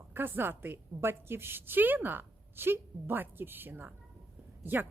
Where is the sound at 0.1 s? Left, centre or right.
Right.